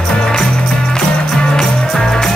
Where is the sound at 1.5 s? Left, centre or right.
Centre.